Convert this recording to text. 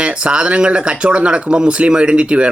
സാധനങ്ങളുടെ കച്ചവടം നടക്കുമ്പോൾ മുസ്ലിം ഐഡൻറ്റിറ്റി വേണം.